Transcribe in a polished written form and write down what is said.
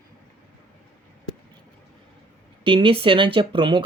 तिन्ही सेनांचे प्रमुख.